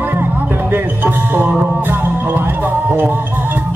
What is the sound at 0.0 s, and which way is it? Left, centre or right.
Music, right.